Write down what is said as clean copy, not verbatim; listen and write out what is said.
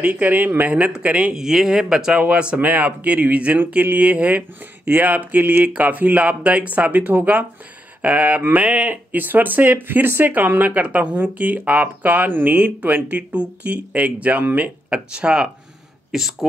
करें, मेहनत करें। ये है बचा हुआ समय आपके रिवीजन के लिए है, यह आपके लिए काफ़ी लाभदायक साबित होगा। मैं ईश्वर से फिर से कामना करता हूं कि आपका नीट 22 की एग्जाम में अच्छा स्कोर।